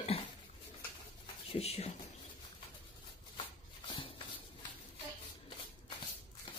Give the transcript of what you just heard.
슈슈.